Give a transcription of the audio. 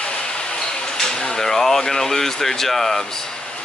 They're all gonna lose their jobs.